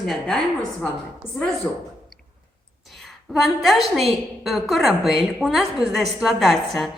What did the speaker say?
Розглядаємо з вами зразок. Вантажний корабель у нас буде складатися.